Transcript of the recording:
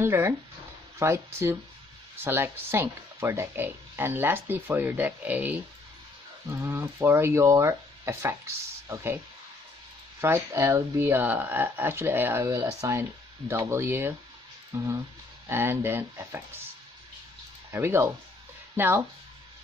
Learn, try to select sync for deck A. And lastly, for your deck A, for your effects, okay, try I'll be actually I will assign W, and then effects. Here we go. Now